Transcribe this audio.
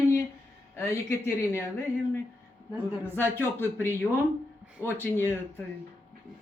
Екатерине Олеговне за теплый прием. Очень.